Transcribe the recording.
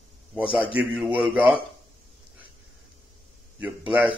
Once I give you the word of God, you're blessed.